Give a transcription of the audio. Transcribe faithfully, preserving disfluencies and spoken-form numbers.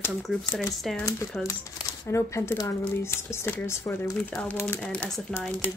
From groups that I stan, because I know Pentagon released stickers for their Wreath album and S F nine did.